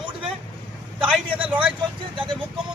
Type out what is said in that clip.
উঠবে, তাই নিয়ে লড়াই চলছে, যাতে মুখ্যমন্ত্রী।